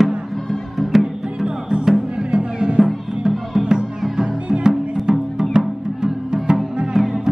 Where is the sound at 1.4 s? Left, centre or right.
Centre.